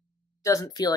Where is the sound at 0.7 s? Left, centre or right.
Left.